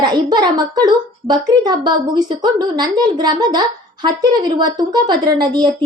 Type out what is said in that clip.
ಇಬ್ಬರ ಮಕ್ಕಳು ಬಕ್ರೀದ್ ಹಬ್ಬ ಮುಗಿಸಿಕೊಂಡು ನಂದ್ಯಾಲ್ ಗ್ರಾಮದ ಹತ್ತಿರವಿರುವ ತುಂಗಭದ್ರಾ ನದಿಯ.